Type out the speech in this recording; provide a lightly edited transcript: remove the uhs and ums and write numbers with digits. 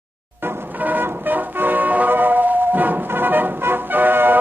(no speech)